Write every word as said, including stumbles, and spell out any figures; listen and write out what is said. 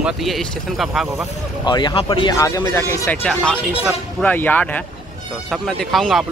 तो ये स्टेशन का भाग होगा। और यहाँ पर ये आगे में जाके इस साइड से हाँ ये सब पूरा यार्ड है, तो सब मैं दिखाऊंगा आप।